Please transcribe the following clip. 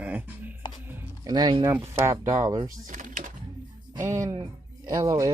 And that ain't number $5. And LOL.